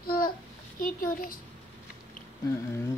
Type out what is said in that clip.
Look, you do this. Mm-mm.